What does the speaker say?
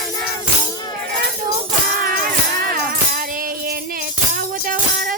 રે એને 14 વર્ષ.